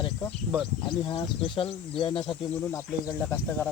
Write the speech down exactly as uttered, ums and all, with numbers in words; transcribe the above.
Acre. बर. आणि हा स्पेशल बियाण्यासाठी म्हणून आपल्या इकडल्या कास्तकारांना.